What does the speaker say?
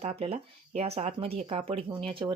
आपल्याला या असं आतमध्ये हे कापड घेऊन याच्यावर.